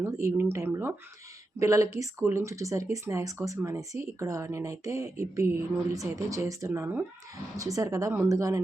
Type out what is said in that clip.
Evening టైంలో పిల్లలకి school నుంచి వచ్చేసరికి స్నాక్స్ కోసం అనేసి ఇక్కడ నేనైతే ఇప్పి నూడిల్స్ అయితే చేస్తున్నాను. చూసారు కదా, ముందుగానే.